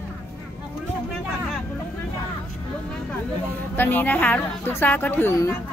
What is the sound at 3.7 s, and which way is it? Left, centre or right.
A woman's voice, left.